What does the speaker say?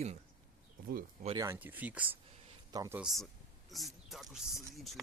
Він в варіанті фікс, там то також з іншої.